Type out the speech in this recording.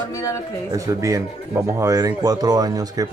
Mira lo que dice. Eso es bien. Vamos a ver en 4 años qué